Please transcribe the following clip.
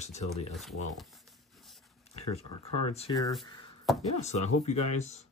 Versatility as well. Here's our cards here. Yeah, so I hope you guys